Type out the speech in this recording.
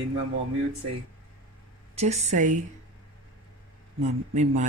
My mommy would say, just say, "My ma.